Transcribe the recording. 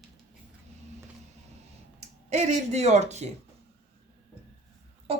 Eril diyor ki, o